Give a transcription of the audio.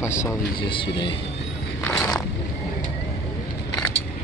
I saw these yesterday.